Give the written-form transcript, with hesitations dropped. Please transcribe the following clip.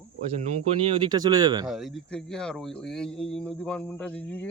আচ্ছা, নৌকো নিয়ে ওদিকটা চলে যাবেন? হ্যাঁ, এই দিক থেকে গিয়ে আর ওই এই নদী বাঁধটা যেদিকে।